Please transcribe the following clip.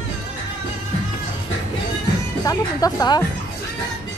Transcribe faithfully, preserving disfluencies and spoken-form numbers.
Saan pupunta sa taas?